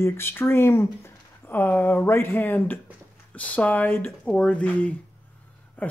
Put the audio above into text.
The extreme right-hand side, or the